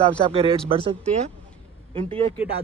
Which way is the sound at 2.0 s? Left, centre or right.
Right.